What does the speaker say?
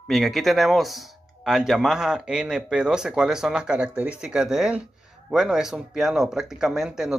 Bien, aquí tenemos al Yamaha NP12. ¿Cuáles son las características de él? Bueno, es un piano prácticamente no